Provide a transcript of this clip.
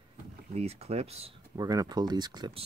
These clips, we're going to pull these clips.